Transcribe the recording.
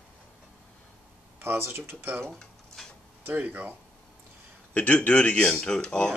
Positive to pedal. There you go. Do it again.